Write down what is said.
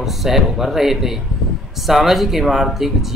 और शहर उभर रहे थे। सामाजिक एवं आर्थिक।